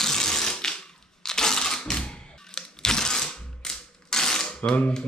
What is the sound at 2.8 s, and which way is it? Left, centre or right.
Mechanisms, centre.